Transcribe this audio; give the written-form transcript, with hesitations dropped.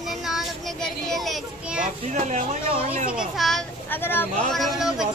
नान अपने घर के लिए ले चुके हैं। तो इसी के साथ अगर आपको हमारा व्लॉग।